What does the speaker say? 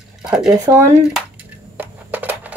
Put this on.